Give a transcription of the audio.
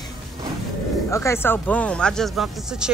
Okay, so boom, I just bumped into